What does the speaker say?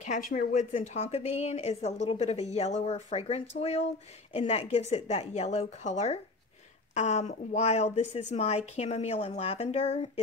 Cashmere Woods and Tonka Bean is a little bit of a yellower fragrance oil, and that gives it that yellow color. While this is my chamomile and lavender.